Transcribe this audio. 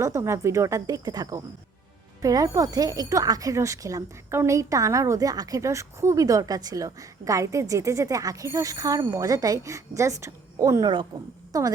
তোমরা ভিডিওটা দেখতে থাকো। ফেরার পথে একটু আখের রস খেলাম, কারণ এই টানা রোদে আখের রস খুবই দরকার ছিল। গাড়িতে যেতে যেতে আখের রস খাওয়ার মজাটাই জাস্ট অন্যরকম। তোমাদের।